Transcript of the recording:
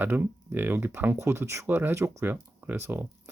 나름 여기 방코드 추가를 해줬고요. 그래서.